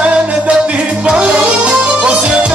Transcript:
Mene da ti padam, poslije.